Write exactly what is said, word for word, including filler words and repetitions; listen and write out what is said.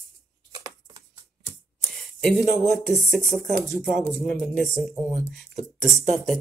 And you know what? This Six of Cups, you probably was reminiscing on the, the stuff that